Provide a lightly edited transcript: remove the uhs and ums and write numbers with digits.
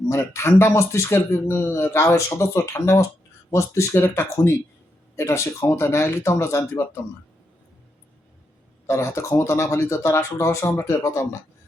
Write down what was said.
মানে ঠান্ডা মস্তিষ্কের রায়ের সদস্য, ঠান্ডা মস্তিষ্কের একটা খুনি, এটা সে ক্ষমতা না এলে তো আমরা জানতে পারতাম না। তার হাতে ক্ষমতা না ফেলি তো তার আসল রহস্য আমরা টের পাতাম না।